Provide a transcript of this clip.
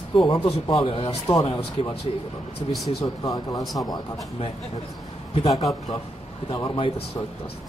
Tuolla on tosi paljon ja Stone olisi kiva tsiikata, mutta se vissiin soittaa aika lailla samaa aikaan kuin me. Et pitää katsoa. Pitää varmaan itse soittaa sitten.